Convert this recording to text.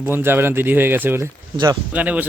বোন যাবে না, দেরি হয়ে গেছে বলে। যাও ওখানে বসে।